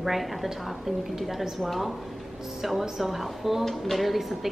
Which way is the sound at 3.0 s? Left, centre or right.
Centre.